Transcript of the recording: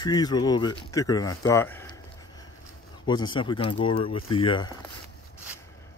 Trees were a little bit thicker than I thought. Wasn't simply going to go over it with the